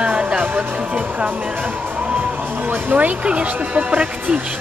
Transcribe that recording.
Да, вот где камера. Вот, но они, конечно, попрактичнее.